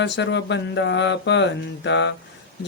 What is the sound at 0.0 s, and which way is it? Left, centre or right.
Speech, left.